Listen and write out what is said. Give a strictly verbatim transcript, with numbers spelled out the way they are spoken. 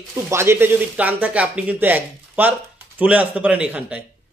একটু বাজেটে যদি টান থাকে আপনি কিন্তু একবার চলে আসতে পারেন এখানটায়।